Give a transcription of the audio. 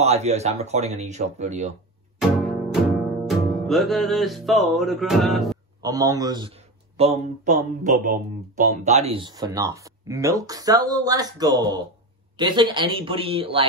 5 years, I'm recording an eShop video. Look at this photograph. Among Us. Bum, bum, bum, bum, bum. That is FNAF. Milk seller, let's go. Do you think anybody, like,